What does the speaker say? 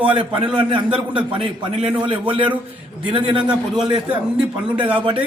పనులు అన్నీ అందరికీ ఉంటుంది. పని లేని వాళ్ళు ఎవ్వరు లేరు. దినదినంగా పొద్దువలు చేస్తే అన్ని పనులు ఉంటాయి కాబట్టి.